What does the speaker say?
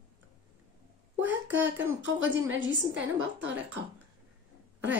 وهكا كنبقاو غاديين مع الجسم تاعنا بهذه الطريقة. راه.